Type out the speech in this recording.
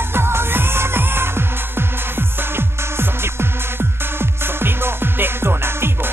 Sonido detonativo.